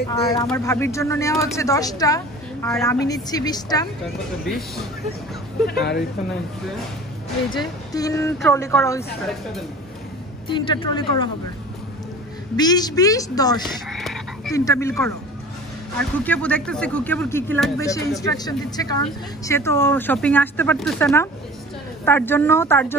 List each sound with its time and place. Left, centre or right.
0.1 s speech: centre
4.5 s speech: centre
5.7 s speech: left
7.5 s speech: centre
10.5 s speech: centre
12.5 s speech: centre
13.7 s frog: centre
14.5 s speech: centre
16.0 s speech: centre